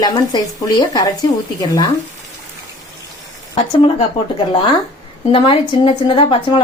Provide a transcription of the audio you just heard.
Lemon size புளியை கரைச்சி ஊற்றிக்கிறலாம். பச்சை மிளகாய் போட்டுக்கிறலாம். இந்த மாதிரி சின்ன சின்னதாக பச்சை மிளகா.